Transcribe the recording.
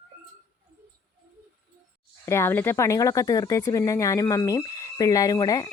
രാവിലത്തെ പണികളൊക്കെ തീർത്തേച്ച് പിന്നെ ഞാനും മമ്മിയും പിള്ളേരും കൂടെ.